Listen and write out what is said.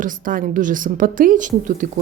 Використанні дуже симпатичні, тут і